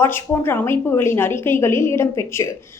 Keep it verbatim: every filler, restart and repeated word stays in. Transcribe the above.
Watch போன்ற அமைப்புகளின் அறிக்கைகளில் இடம்பெற்று.